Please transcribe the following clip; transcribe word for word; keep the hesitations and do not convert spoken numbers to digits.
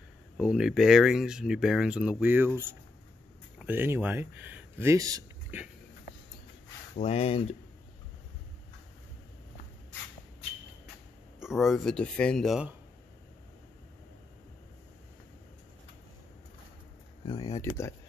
All new bearings, new bearings on the wheels. But anyway, this Land Rover Defender, oh yeah, I did that.